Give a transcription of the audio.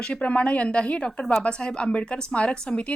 वर्षीप्रमाणे यंदाही डॉक्टर बाबासाहेब आंबेडकर स्मारक समिती.